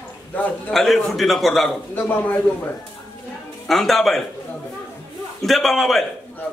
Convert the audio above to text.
Ali ye funti n na koridaa kono. Nte baamaa ye doo bayi. N te a bayi la. Nte baamaa bayi la.